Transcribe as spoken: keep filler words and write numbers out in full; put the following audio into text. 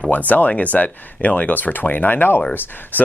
One selling is that it only goes for twenty-nine dollars. So.